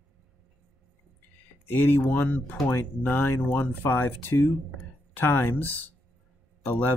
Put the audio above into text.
81.9152 times 11.